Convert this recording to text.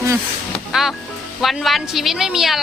เอาวันวันๆชีวิตไม่มีอะไร